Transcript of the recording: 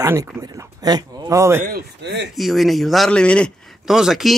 Mecánico, mírenlo. No, ve. Usted. Aquí yo vine a ayudarle, mire. Entonces aquí.